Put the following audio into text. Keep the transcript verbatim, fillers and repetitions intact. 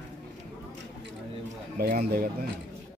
बयान देगा तो।